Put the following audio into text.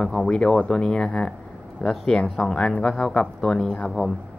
ของวิดีโอตัวนี้นะฮะ แล้วเสียง 2 อันก็เท่ากับตัวนี้ครับผม